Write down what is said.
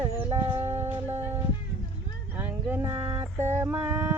लाल अंगणात.